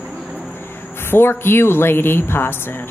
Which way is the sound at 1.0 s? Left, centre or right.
Left.